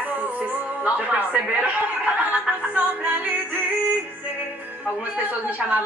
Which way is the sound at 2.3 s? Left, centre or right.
Right.